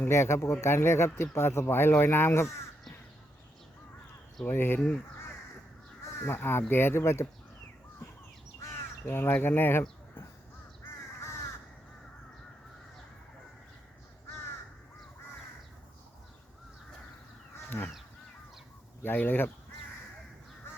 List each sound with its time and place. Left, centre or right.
0.0 s speech: left
4.4 s speech: left
4.8 s speech: centre
6.1 s speech: left
8.6 s speech: left
11.2 s crow: left
17.7 s goose: left
19.0 s speech: left